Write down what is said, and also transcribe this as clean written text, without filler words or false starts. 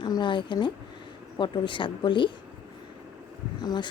আমরা এখানে পটল শাক বলি। আমার।